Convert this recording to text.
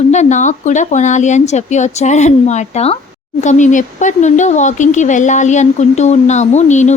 నాకు కూడా కొనాలి అని చెప్పి వచ్చాడనమాట. ఇంకా మేము ఎప్పటి నుండో వాకింగ్కి వెళ్ళాలి అనుకుంటూ ఉన్నాము. నేను.